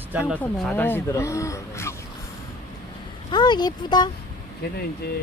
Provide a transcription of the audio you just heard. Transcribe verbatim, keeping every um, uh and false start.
잘라서 다 다시 들어가는 거예요. 아, 예쁘다. 걔는 이제.